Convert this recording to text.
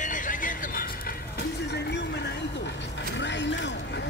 Ladies and gentlemen, this is a new Meneíto right now.